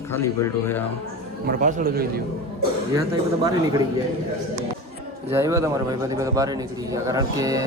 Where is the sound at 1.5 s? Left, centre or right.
Right.